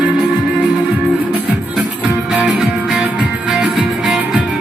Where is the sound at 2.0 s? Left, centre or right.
Right.